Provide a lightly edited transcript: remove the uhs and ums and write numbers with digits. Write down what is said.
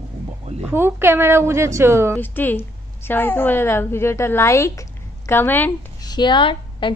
খুব ক্যামেরা বুঝেছো। বৃষ্টি, সবাইকে বলে দাও ভিডিওটা like, comment, share and.